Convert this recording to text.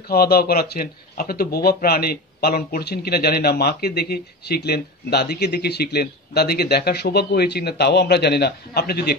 খাওয়া দাওয়া করাচ্ছেন, আপনি তো বোবা প্রাণী পালন করছেন কিনা জানি না, মাকে দেখে শিখলেন, দাদিকে দেখে শিখলেন, দাদিকে দেখার সৌভাগ্য হয়েছে কিনা তাও আমরা জানি না। আপনি যদি